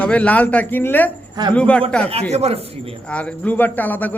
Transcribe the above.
তবে লালটা কিনলে ব্লুবারটা একেবারে ফ্রি। আর ব্লুবারটা আলাদা।